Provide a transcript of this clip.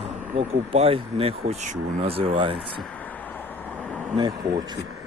Покупай не хочу, називається. Не хочу.